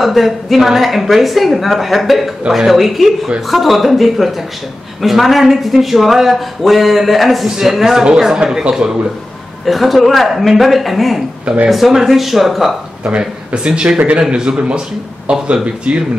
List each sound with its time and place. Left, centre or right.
0.0 s a woman's voice: centre
7.4 s speech: centre
9.7 s a woman's voice: centre
11.4 s speech: right
11.7 s a woman's voice: centre
13.5 s speech: right